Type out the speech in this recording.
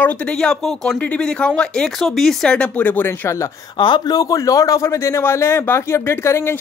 उतरेगी, आपको क्वांटिटी भी दिखाऊंगा। 120 सेट है पूरे पूरे इंशाल्लाह आप लोगों को लॉट ऑफर में देने वाले हैं। बाकी अपडेट करेंगे।